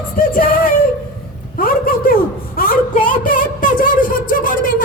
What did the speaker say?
বাঁচতে চাই। আর কত, আর কত অত্যাচার সহ্য করবে?